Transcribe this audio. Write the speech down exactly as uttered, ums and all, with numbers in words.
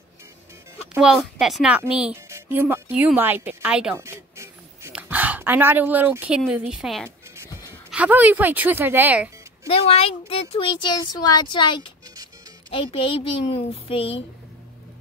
Well, that's not me. You, you might, but I don't. I'm not a little kid movie fan. How about we play Truth or Dare? Then why did we just watch, like, a baby movie?